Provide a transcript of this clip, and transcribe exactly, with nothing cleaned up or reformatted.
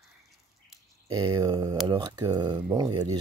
Et euh, alors que, bon, il y a des